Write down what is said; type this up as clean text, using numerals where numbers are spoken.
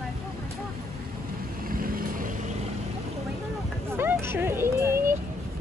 31。